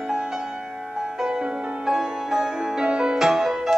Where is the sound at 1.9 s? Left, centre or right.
Centre.